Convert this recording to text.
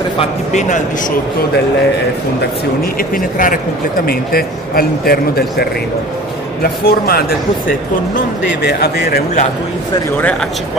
Fatti ben al di sotto delle fondazioni e penetrare completamente all'interno del terreno. La forma del pozzetto non deve avere un lato inferiore a 50